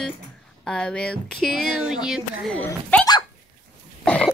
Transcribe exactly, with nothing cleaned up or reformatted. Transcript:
I will kill you.